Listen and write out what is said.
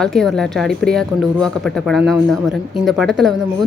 வாழ்க்கை வரலாற்றை அடிப்படையாக கொண்டு உருவாக்கப்பட்ட படம் தான் வந்து அமரன். இந்த படத்தில் வந்து முகுந்த்.